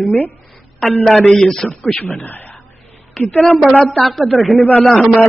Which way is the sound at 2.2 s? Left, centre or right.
Left.